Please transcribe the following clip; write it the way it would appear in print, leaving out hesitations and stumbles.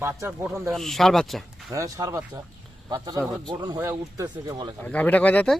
বাচ্চার গঠন দেখেন। ষাঁড় বাচ্চা। হ্যাঁ, ষাঁড় বাচ্চা। বাচ্চাটা গঠন হয়ে উঠতেছে কে বলে। গাভীটা কয় দাঁতে?